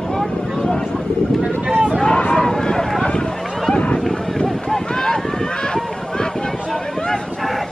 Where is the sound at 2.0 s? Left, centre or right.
Left.